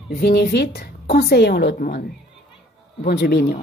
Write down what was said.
Vini vit, konseye yon lòt moun. Bondye beni w.